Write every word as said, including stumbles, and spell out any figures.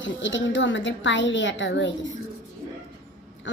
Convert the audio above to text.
এটা কিন্তু আমাদের পায়ের ইয়াটা রয়ে গেছে।